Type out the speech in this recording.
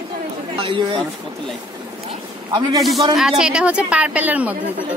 আপনি রেডি করেন। আচ্ছা, এটা হচ্ছে পার্পেলের মধ্যে।